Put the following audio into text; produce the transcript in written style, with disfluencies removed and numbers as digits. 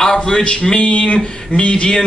Average, mean, median.